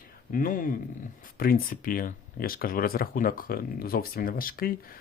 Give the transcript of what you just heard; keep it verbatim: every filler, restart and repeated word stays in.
Ну, в принципі, я ж кажу, розрахунок зовсім не важкий.